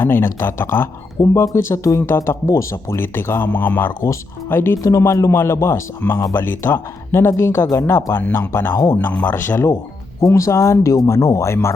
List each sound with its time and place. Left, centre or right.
0.0 s speech: left
4.8 s speech: left
8.7 s speech: left
9.3 s speech: left